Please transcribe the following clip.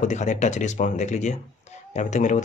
दिखाते हैं touch response, देख लीजिए। अभी तक मेरे को।